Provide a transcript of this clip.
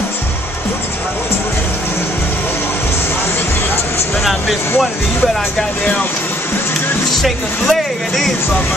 Better not miss one of these. You better not goddamn shake a leg at these.